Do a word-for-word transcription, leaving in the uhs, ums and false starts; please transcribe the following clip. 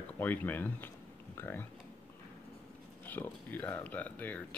Ointment. Okay, so you have that there.